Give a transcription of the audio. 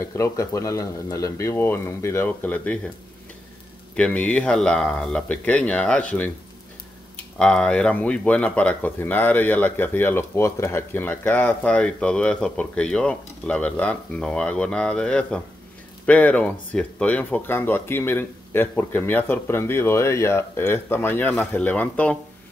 Creo que fue en el en vivo, en un video que les dije que mi hija, la pequeña Ashley, era muy buena para cocinar. Ella es la que hacía los postres aquí en la casa y todo eso, porque yo, la verdad, no hago nada de eso. Pero si estoy enfocando aquí, miren, es porque me ha sorprendido ella. Esta mañana se levantó.